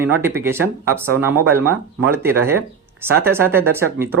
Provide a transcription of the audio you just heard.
Notification આપ સૌના મોબાઈલમાં મળતી રહે. સાથે સાથે દર્શક મિત્રો.